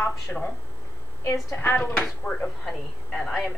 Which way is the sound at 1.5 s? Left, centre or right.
Left.